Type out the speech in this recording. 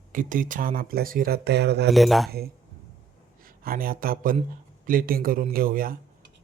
किती छान आपला शिरा तयार झालेला आहे. आणि आता आपण प्लेटिंग करून घेऊया.